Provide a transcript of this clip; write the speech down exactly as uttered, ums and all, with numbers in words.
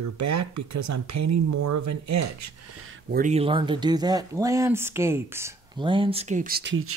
Back because I'm painting more of an edge. Where do you learn to do that? Landscapes. Landscapes teach